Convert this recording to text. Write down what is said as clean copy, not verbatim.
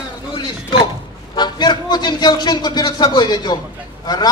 Вернулись, стоп. Теперь крутим дзяўчынку, перед собой ведем.